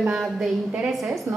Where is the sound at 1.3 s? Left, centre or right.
Right.